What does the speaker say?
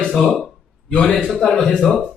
해서 연애 첫 달로 해서.